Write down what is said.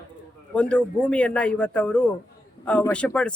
ಒಂದು ಭೂಮಿಯನ್ನು ಇವತ್ತವರು ವಶಪಡಿಸ್.